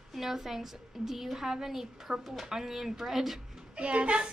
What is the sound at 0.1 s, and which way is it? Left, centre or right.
A woman's voice, centre.